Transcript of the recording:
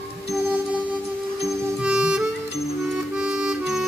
(no speech)